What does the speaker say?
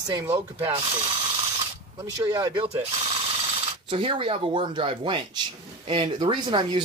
Same load capacity. Let me show you how I built it. So here we have a worm drive winch, and the reason I'm using